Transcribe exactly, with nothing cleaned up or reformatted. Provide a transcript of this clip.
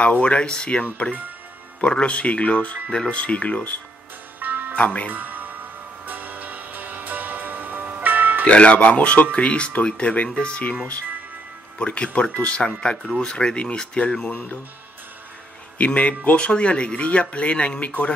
Ahora y siempre, por los siglos de los siglos. Amén. Te alabamos, oh Cristo, y te bendecimos, porque por tu santa cruz redimiste al mundo. Y me gozo de alegría plena en mi corazón.